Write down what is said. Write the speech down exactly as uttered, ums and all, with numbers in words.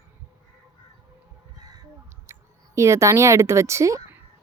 இதை தனியாக எடுத்து வச்சு.